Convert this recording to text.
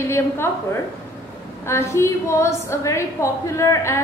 William Cowper. He was a very popular and